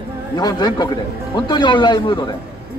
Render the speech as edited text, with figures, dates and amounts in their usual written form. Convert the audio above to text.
日本全国で本当にお祝いムードで。